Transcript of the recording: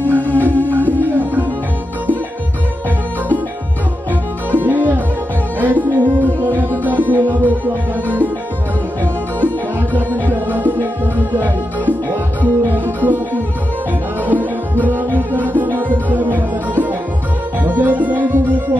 Iya. Iya, tuhu kerna gendang labo puang kami ngadisa. Saja ngenca bagi kami ndai, waktu ras situasi, labo kurangi kerna kehormaten kami nandangi kam. Bage kalimbubu puang.